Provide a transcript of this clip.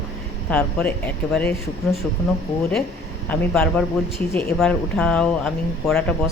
তারপরে একেবারে শুকনো শুকনো করে আমি বারবার বলছি যে এবার উঠাও, আমি কড়াটা।